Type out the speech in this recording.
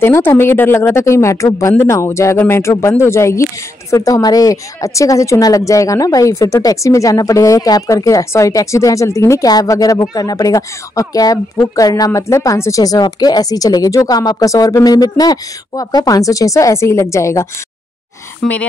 ना, तो हमें ये डर लग रहा था कहीं मेट्रो बंद ना हो जाए। अगर मेट्रो बंद हो जाएगी तो फिर तो हमारे अच्छे खासे चूना लग जाएगा ना भाई, फिर तो टैक्सी में जाना पड़ेगा या कैब करके, सॉरी टैक्सी तो यहाँ चलती ही नहीं, कैब वगैरह बुक करना पड़ेगा। और कैब बुक करना मतलब 500-600 आपके ऐसे ही चलेंगे। जो काम आपका 100 रुपये में निपटना है वो आपका 500-600 ऐसे ही लग जाएगा। मेरे।